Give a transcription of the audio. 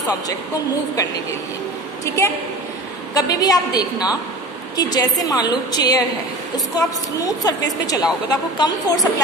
Object को move करने के लिए, ठीक है। कभी भी आप देखना कि जैसे मान लो चेयर है, उसको आप स्मूथ सरफेस पे चलाओगे तो आपको कम फोर्स अप्लाई।